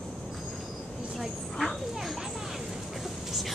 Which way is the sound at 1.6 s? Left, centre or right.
Centre.